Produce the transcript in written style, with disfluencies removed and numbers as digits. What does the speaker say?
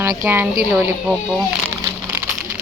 Candy ലോലിപോപ്പോ.